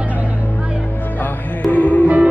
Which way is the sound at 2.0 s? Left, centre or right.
Right.